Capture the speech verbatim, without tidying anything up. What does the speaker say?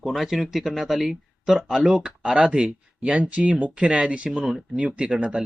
कोणाची नियुक्ती करण्यात आली? तर आलोक आराधे यांची मुख्य न्यायाधीशी म्हणून नियुक्ती करण्यात आली.